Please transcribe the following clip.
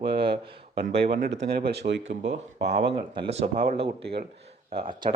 One by one എടുത്തിങ്ങനെ പരിശോധിക്കുമ്പോൾ പാവങ്ങൾ, നല്ല സ്വഭാവമുള്ള കുട്ടികൾ, അച്ചട.